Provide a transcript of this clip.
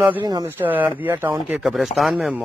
नाज़रीन, हम इस बल्दिया टाउन के कब्रिस्तान में।